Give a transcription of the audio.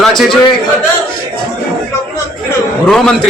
केंद्राचे जे गृहमंत्री.